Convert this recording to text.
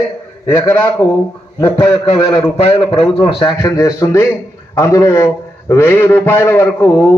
ఎకరాకు 31,000 రూపాయలు ప్రభుత్వం శాంక్షన్ చేస్తుంది. అందులో 1000 రూపాయల వరకు.